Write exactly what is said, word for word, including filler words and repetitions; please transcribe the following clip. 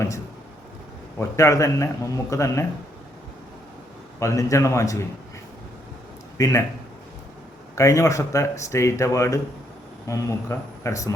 വാങ്ങിച്ചത്. ഒറ്റ ആൾ തന്നെ, മമ്മൂക്ക തന്നെ പതിനഞ്ചെണ്ണം വാങ്ങിച്ചു കഴിഞ്ഞു. പിന്നെ കഴിഞ്ഞ വർഷത്തെ സ്റ്റേറ്റ് അവാർഡ് മമ്മൂക്ക കരസ്ഥമാക്കി.